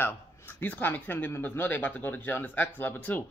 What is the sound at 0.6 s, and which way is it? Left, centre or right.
Speech, left.